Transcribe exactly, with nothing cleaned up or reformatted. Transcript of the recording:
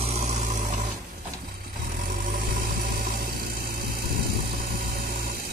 (no speech)